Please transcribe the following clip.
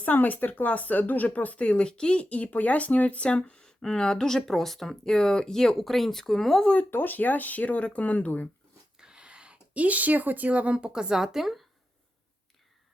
Сам майстер-клас дуже простий, легкий і пояснюється дуже просто. Є українською мовою, тож я щиро рекомендую. І ще хотіла вам показати.